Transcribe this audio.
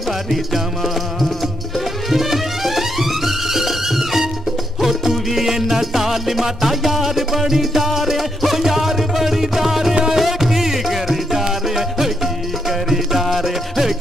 वारी जावां। हो तू भी इन्ना ज़ालिमां दा यार बनी जा रहा, हो यार बनी जा रहा, की करी जा रहा, की करी जा रहा।